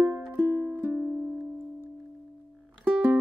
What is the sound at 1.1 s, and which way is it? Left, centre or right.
Music, centre.